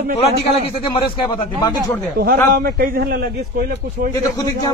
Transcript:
तोला टीका लगिस ते मरेस क्या बताते, बाकी छोड़ दे। तुहर गांव में कई झन ला लगिस, कोई ला कुछ होइस? ये तो खुद एग्जाम।